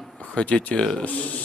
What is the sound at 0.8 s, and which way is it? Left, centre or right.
Speech, left.